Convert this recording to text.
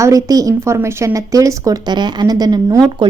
ರೀತಿ ಇನ್ಫಾರ್ಮೇಷನ್ನ ತಿಳಿಸ್ಕೊಡ್ತಾರೆ ಅನ್ನೋದನ್ನು ನೋಡ್ಕೊಳ್ಳಿ.